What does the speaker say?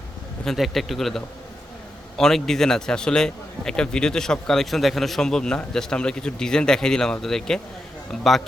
এখান থেকে একটা একটা করে দাও। অনেক ডিজাইন আছে, আসলে একটা ভিডিওতে সব কালেকশন দেখানো সম্ভব না, জাস্ট আমরা কিছু ডিজাইন দেখাই দিলাম আপনাদেরকে। বাকি।